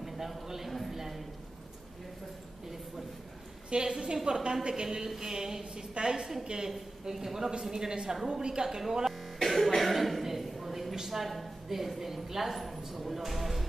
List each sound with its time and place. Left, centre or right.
0.0 s a sound: centre
0.7 s a sound: centre
3.7 s a woman's voice: right
5.1 s a woman's voice: centre
6.7 s a woman's voice: centre; by 8.6 s right
8.6 s a woman's voice: centre
9.4 s cough: centre
9.8 s speech: centre
10.2 s a sound: centre
11.2 s a woman's voice: centre